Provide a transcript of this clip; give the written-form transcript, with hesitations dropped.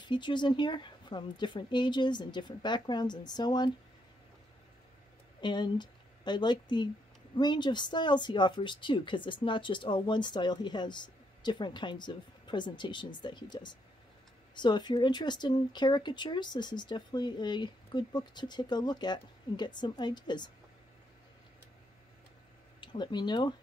Features in here from different ages and different backgrounds and so on. And I like the range of styles he offers too, because it's not just all one style. He has different kinds of presentations that he does. So if you're interested in caricatures, this is definitely a good book to take a look at and get some ideas. Let me know.